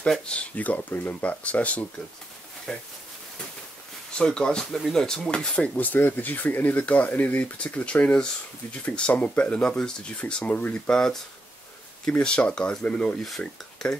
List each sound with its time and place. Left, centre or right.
0.3 s speech: left
2.7 s speech: centre
4.2 s speech: centre
5.8 s speech: left
10.9 s speech: centre